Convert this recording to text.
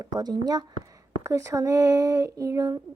거든요. 그 전에 이름.